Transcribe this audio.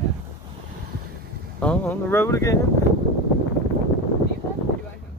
On the road again. Do you have or do I have?